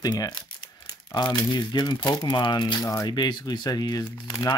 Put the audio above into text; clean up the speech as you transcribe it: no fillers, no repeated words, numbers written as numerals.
It. And he has given Pokemon, he basically said he is not